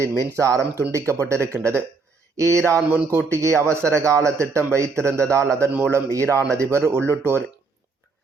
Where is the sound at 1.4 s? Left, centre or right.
Left.